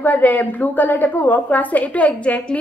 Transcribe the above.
Blue colour টাইপৰ work কৰা আছে। এইটো একজেক্টলি।